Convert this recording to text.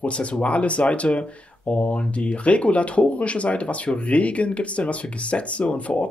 Prozessuale Seite und die regulatorische Seite, was für Regeln gibt es denn, was für Gesetze und Verordnungen.